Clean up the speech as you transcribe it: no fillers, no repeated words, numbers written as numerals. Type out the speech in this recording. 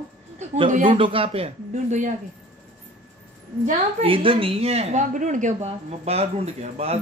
ढूंढो। कहाँ पे है? ढूंढो जाके। जहाँ पे इधर नहीं है। वहाँ पे ढूंढ के आओ बाहर। बाहर ढूंढ के आओ, बाहर।